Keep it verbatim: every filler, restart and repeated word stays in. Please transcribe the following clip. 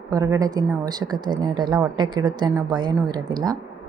ಹೊರಗಡೆ ತಿನ್ನೋ ಅವಶ್ಯಕತೆ ಇರಲ್ಲ, ಹೊಟ್ಟೆ ಕೆಡುತ್ತೆ ಅನ್ನೋ ಭಯನೂ ಇರೋದಿಲ್ಲ.